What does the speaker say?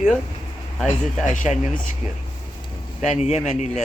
Hazreti Ayşe annemiz çıkıyor. Ben Yemen.